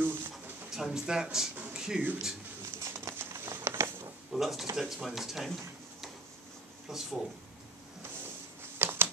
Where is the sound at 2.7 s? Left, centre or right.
Right.